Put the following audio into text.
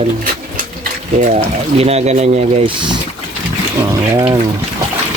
Kaya ginagana niya, guys. Oh, yan.